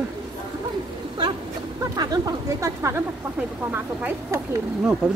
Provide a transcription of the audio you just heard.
Tá pagando, ele tá te pagando pra passar informação pra esse pouquinho. Não, pode.